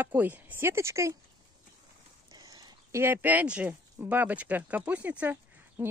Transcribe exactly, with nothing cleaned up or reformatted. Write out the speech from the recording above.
Такой сеточкой. И опять же бабочка-капустница.